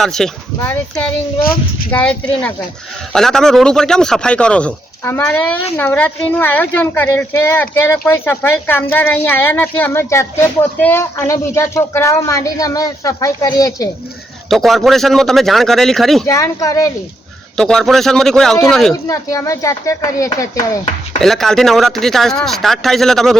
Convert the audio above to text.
છે. બારેસિયા ring road, Gayatrinagar. અને આ તમે રોડ ઉપર કેમ સફાઈ કરો છો? અમારે નવરાત્રીનું આયોજન કરેલ છે. અત્યારે કોઈ સફાઈ કામદાર અહીં આવ્યા નથી. અમે જાતે પોતે અને બીજા છોકરાઓ માંડીને અમે સફાઈ કરીએ છીએ. તો કોર્પોરેશનમાં તમે જાણ કરેલી ખરી? જાણ કરેલી. તો કોર્પોરેશનમાંથી કોઈ આવતું નથી? આવ્યું જ નથી. અમે જાતે કરીએ છીએ અત્યારે. એટલે કાલથી નવરાત્રી સ્ટાર્ટ થાય છે, એટલે તમે.